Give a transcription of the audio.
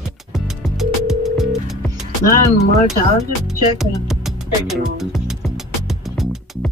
Not much. I was just checking on.